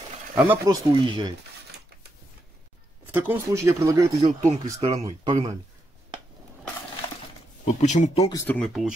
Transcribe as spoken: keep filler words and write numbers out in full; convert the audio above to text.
Она просто уезжает. В таком случае я предлагаю это сделать тонкой стороной. Погнали. Вот почему тонкой стороной получилось.